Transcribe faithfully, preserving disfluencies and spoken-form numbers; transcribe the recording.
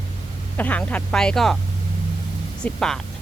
กระถางถัดไปก็ สิบ บาท